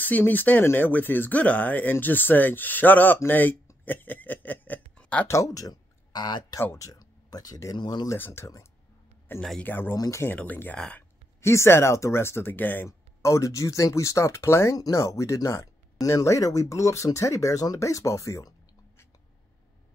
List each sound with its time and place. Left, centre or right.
0.0 s speech: left
4.9 s a sound: left
5.3 s speech: left
6.8 s speech: left
8.2 s speech: left
9.6 s speech: left
11.4 s speech: left
12.8 s speech: left